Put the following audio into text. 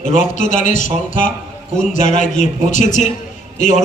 রক্তদানের সংখ্যা কোন জায়গায় গিয়ে পৌঁছেছে। এই।